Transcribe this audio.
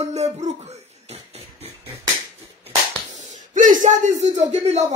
Olè burúkú. Please share this video, give me love.